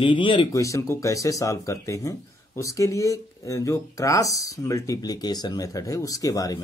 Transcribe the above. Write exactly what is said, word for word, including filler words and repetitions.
Linear equation को कैसे solve करते हैं, उसके लिए जो cross multiplication method है उसके बारे में।